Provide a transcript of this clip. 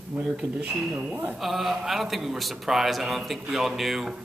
winter conditioning or what? I don't think we were surprised. I don't think we all knew.